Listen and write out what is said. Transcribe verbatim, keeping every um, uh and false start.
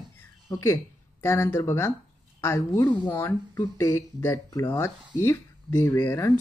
Okay, त्यानंतर बघा, I would want to take that cloth if they weren't.